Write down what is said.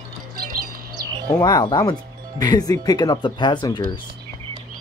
Oh wow, that one's busy picking up the passengers.